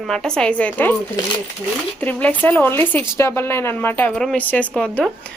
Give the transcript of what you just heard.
అనమాట సైజ్ అయితే. Triple XL. XXL only 699 అనమాట. ఎవరు మిస్ చేసుకోవద్దు.